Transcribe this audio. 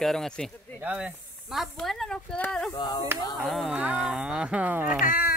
Quedaron así. Mira, ve. Más buenas nos quedaron. Ah.